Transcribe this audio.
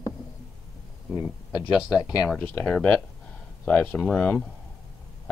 Let me adjust that camera just a hair bit so I have some room.